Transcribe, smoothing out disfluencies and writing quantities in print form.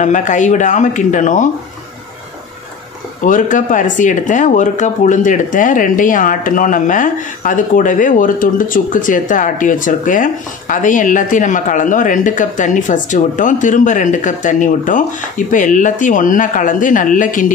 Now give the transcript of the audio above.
நம்ம கைவிடாமல் கிண்டணும். 1 கப் அரிசி எடுத்தேன், 1 கப் உளுந்து எடுத்தேன். ரெண்டையும் ஆட்டணும் நம்ம. அது கூடவே ஒரு துண்டு சுக்கு சேர்த்து ஆட்டி வச்சுருக்கேன். அதையும் எல்லாத்தையும் நம்ம கலந்தோம். 2 கப் தண்ணி ஃபஸ்ட்டு விட்டோம், திரும்ப 2 கப் தண்ணி விட்டோம். இப்போ எல்லாத்தையும் ஒன்றா கலந்து நல்லா கிண்டி.